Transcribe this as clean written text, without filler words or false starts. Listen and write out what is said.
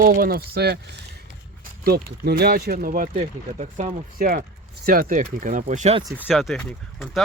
Все. Тобто нуляча нова техніка. Так само вся техніка на площадці, вся техніка. Вон.